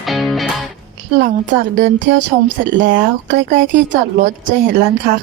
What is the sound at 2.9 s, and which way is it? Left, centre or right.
A woman's voice, right.